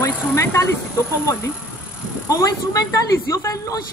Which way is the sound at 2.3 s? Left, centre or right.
Left.